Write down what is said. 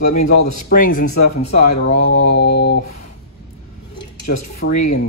So that means all the springs and stuff inside are all just free and